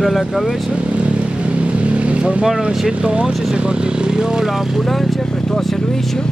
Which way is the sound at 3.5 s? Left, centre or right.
Right.